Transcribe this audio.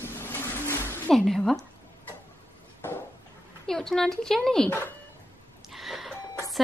Hello, Noah. You're watching Auntie Jenny.